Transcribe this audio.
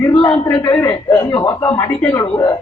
ಇರ್ಲ ಅಂತ ಹೇಳಿದ್ರೆ ಈ ಹೊಸ ಮಡಿಕೆಗಳು.